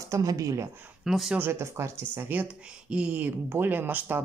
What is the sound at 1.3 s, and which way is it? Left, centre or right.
Speech, right.